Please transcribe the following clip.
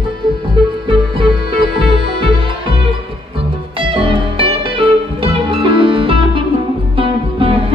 (no speech)